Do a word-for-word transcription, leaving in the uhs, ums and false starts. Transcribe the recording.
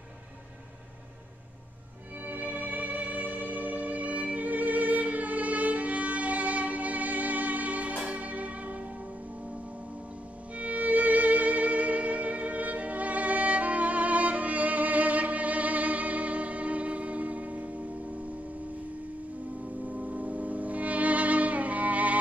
(no speech)